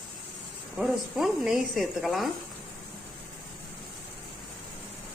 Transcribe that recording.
ஒரு ஸ்பூன் நெய் சேர்த்துக்கலாம்.